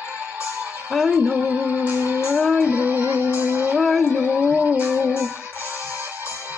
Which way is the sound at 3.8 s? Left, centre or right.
Centre.